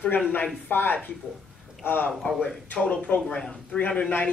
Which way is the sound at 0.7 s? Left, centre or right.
Left.